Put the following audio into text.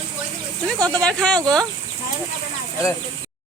তুমি কতবার খাও গো?